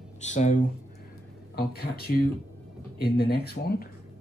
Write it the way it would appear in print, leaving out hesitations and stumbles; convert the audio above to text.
So I'll catch you in the next one.